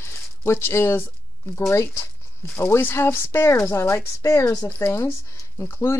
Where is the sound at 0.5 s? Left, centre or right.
Left.